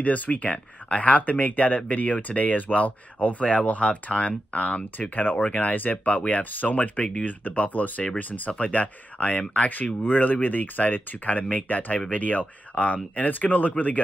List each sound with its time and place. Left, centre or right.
0.0 s speech: left
9.7 s speech: left